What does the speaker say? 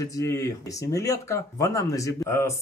Семилетка. В анамнезе.